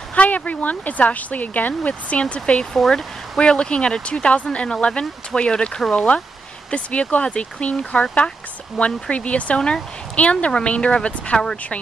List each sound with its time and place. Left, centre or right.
0.1 s speech: left
2.7 s speech: centre
8.8 s speech: centre
9.1 s speech: left